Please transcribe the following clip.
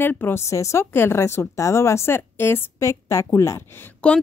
El proceso, que el resultado va a ser espectacular.